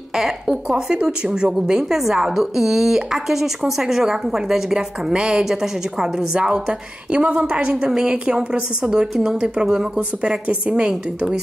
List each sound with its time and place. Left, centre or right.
0.5 s a woman's voice: centre